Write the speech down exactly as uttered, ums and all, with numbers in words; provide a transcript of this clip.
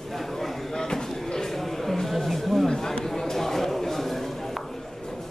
Eccoci qua.